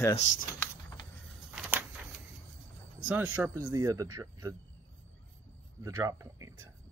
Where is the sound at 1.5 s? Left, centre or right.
Centre.